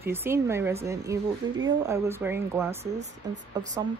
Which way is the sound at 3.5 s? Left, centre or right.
Centre.